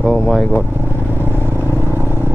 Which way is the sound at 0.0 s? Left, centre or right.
Centre.